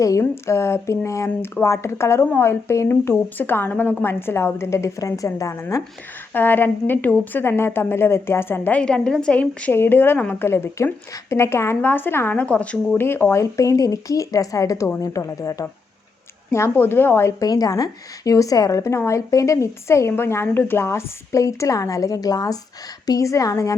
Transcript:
ചെയ്യും. പിന്നെ വാട്ടർ കളറും ഓയിൽ പെയിൻറ്റും ട്യൂബ്സ് കാണുമ്പോൾ നമുക്ക് മനസ്സിലാവും ഇതിന്റെ ഡിഫറൻസ് എന്താണെന്ന്. രണ്ടിന്റെയും ട്യൂബ്സ് തന്നെ തമ്മിൽ വ്യത്യാസമുണ്ട്. ഈ രണ്ടിലും സെയിം ഷെയ്ഡുകൾ നമുക്ക് ലഭിക്കും. പിന്നെ ക്യാൻവാസിലാണ് കുറച്ചും കൂടി ഓയിൽ പെയിൻറ്റ് എനിക്ക് രസമായിട്ട് തോന്നിയിട്ടുള്ളത് കേട്ടോ. ഞാൻ പൊതുവേ ഓയിൽ പെയിൻറ്റാണ് യൂസ് ചെയ്യാറുള്ളത്. പിന്നെ oil paint mix ചെയ്യുമ്പോൾ ഞാനൊരു ഗ്ലാസ് പ്ലേറ്റിലാണ് അല്ലെങ്കിൽ ഗ്ലാസ് പീസിലാണ് ഞാൻ.